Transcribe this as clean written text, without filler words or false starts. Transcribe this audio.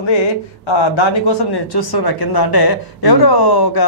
ఉంది. దానికోసం నేను చూస్తున్నా కింద, అంటే ఎవరో ఒక